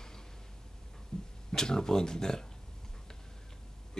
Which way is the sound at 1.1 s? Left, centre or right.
Left.